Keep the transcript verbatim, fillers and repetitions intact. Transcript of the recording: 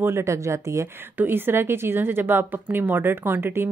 वो लटक जाती है। तो इस तरह की चीज़ों से जब आप अपनी मॉडरेट क्वांटिटी।